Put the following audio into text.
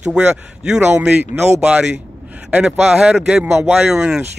To where you don't meet nobody. And if I had to give my wiring instructions,